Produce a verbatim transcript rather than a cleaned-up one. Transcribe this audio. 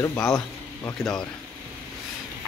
Bala. Ó que da hora.